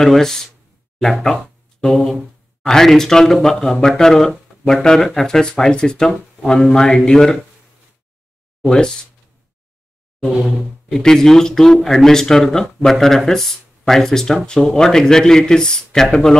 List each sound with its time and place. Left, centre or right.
0.0 s speech: centre
1.9 s a sound: centre
2.6 s speech: centre
8.6 s speech: centre
10.4 s speech: centre
11.0 s speech: centre